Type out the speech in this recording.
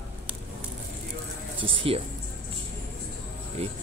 Which is here. Okay.